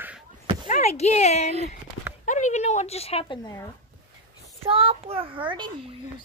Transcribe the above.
Not again. I don't even know what just happened there. Stop, we're hurting.